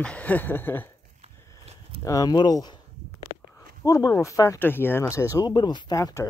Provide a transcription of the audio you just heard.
Little bit of a factor here, and I say it's a little bit of a factor.